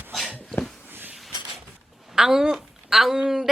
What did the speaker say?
앙.